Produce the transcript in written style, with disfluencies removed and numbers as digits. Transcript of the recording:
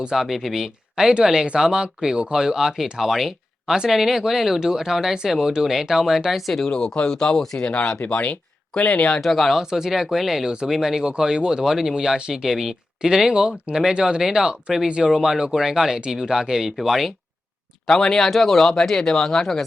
ဦးစားပေးဖြစ်ပြီးအဲ့ဒီအတွက်လည်းကစားသမားတွေကိုခေါ်ယူအားဖြည့်ထားပါတယ်။အာဆင်နယ်အနေနဲ့ကွင်းလယ်လူတူအထောင်တိုက်စစ်မှူးတူနဲ့တောင်ပံတိုက်စစ်တူတို့ကိုခေါ်ယူသွားဖို့စီစဉ်ထားတာဖြစ်ပါတယ်။ကွင်းလယ်နေရာအတွက်ကတော့ဆိုစီဒက်ကွင်းလယ်လူဇူဘီမန်ဒီကိုခေါ်ယူဖို့သဘောတူညီမှုရရှိခဲ့ပြီးဒီသတင်းကိုနာမည်ကျော်သတင်းထောက်ဖရေဘီဇီယိုရိုမာနိုကိုရိုင်ကလည်းအတည်ပြုထားခဲ့ပြီးဖြစ်ပါတယ်။တောင်ပံနေရာအတွက်ကိုတော့ဘတ်တစ်အသင်းမှာငှားထွက်က